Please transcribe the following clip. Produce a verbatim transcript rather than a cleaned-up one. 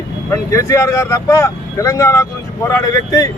మన కేసీఆర్ గారు తప్ప తెలంగాణ గురించి పోరాడే వ్యక్తి.